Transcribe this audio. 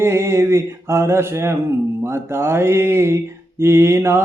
ದೇವಿ ಹರಸೆಮ್ಮ ತಾಯಿ. ಈ.